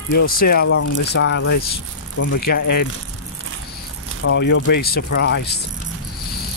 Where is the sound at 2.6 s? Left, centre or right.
Left.